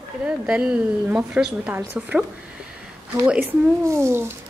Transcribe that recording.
كده ده المفرش بتاع السفرة، هو اسمه.